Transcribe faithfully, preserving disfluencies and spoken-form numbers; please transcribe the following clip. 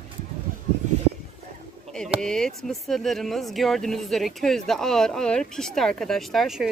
Evet, mısırlarımız gördüğünüz üzere közde ağır ağır pişti arkadaşlar. Şöyle.